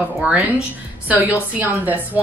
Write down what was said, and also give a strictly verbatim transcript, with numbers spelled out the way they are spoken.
Of orange. So you'll see on this one.